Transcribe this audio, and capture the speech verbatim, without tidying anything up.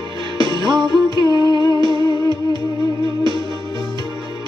Love again.